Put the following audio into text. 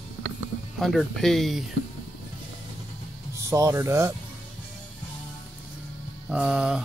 100P soldered up.